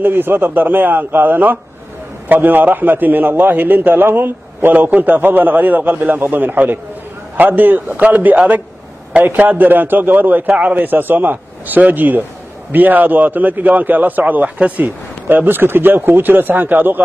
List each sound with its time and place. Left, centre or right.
0.0 s a man's voice: right